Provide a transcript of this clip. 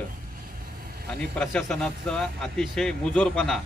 आणि प्रशासनाचा अतिशय मुजोरपणा.